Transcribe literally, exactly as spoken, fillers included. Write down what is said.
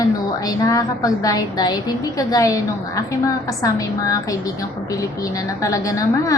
Ano, ay nakakapag-diet-diet, hindi kagaya nung aking mga kasama, yung mga kaibigan kong Pilipina na talaga naman.